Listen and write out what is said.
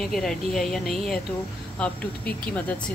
कि रेडी है या नहीं है, तो आप टूथपिक की मदद से।